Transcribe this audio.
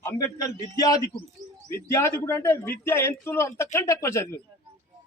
అంబేద్కర్ విద్యాధికుడు. విద్యాధికుడు అంటే విద్య ఎంతనో అంతకంటే ఎక్కువ చదివింది.